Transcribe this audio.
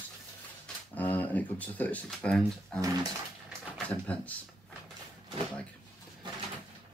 And it comes to £36.10 for the bag.